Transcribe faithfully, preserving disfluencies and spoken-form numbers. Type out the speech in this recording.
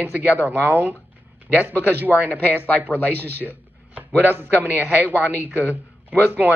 Together long. That's because you are in a past life relationship. What else is coming in? Hey, Wanika, what's going